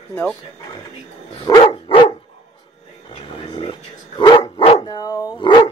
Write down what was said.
Nope. No.